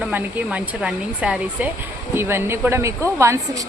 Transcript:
మనకి మంచి రన్నింగ్ శారీసే. ఇవన్నీ కూడా మీకు 160.